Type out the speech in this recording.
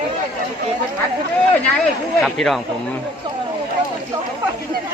ครับพี่น้องผม